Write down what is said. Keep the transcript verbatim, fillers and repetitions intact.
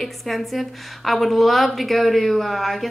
Expensive. I would love to go to, uh, I guess